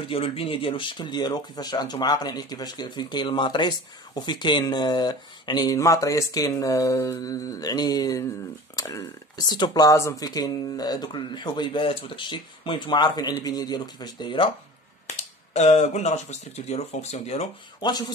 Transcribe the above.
ديالو، البنية ديالو، الشكل ديالو كيفاش أنتم عاقلين، يعني كيفاش فين كاين ال matrice وفين كاين يعني ال matrice، كاين يعني السيتوبلازم، فين كاين دوك الحبيبات وداك الشيء. المهم نتوما عارفين على البنية ديالو كيفاش دايرة. قلنا غنشوفوا structure ديالو، ال fonction ديالو، وغنشوفوا.